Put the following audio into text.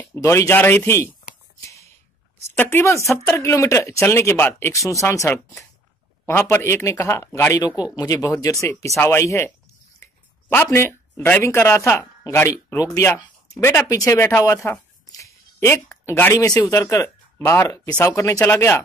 दौड़ी जा रही थी। तकरीबन 70 किलोमीटर चलने के बाद एक सुनसान सड़क, वहां पर एक ने कहा, गाड़ी रोको, मुझे बहुत जोर से पेशाब आई है। बाप ने ड्राइविंग कर रहा था, गाड़ी रोक दिया। बेटा पीछे बैठा हुआ था। एक गाड़ी में से उतरकर बाहर पेशाब करने चला गया।